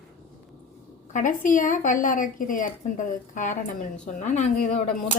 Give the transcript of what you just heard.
கடைசியாக வல்லாரைக்கீரை ஆட் பண்ணுறதுக்கு காரணம் என்னன்னு சொன்னால், நாங்கள் இதோட.